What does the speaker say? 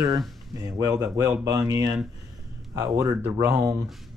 And weld that weld bung in. I ordered the wrong